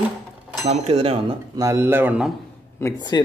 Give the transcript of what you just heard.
നമുക്കിതിനെ ഒന്ന് നല്ലവണ്ണം മിക്സ്.